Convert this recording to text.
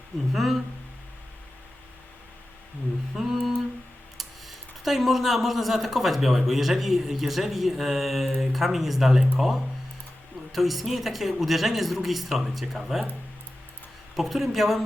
Tutaj można zaatakować białego. Jeżeli kamień jest daleko, to istnieje takie uderzenie z drugiej strony ciekawe, po którym białemu